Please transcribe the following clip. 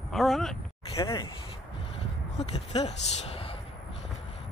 All right. Okay. Look at this.